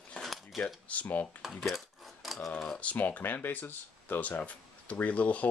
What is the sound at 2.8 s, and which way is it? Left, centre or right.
Speech, left.